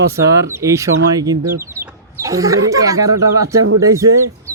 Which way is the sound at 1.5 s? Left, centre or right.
Right.